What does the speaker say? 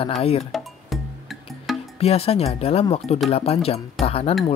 Air. Biasanya dalam waktu 8 jam, tahanan mulai.